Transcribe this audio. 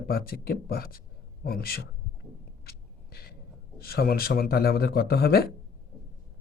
5 একে 5 অংশ সমান সমান তাহলে আমাদের কত হবে?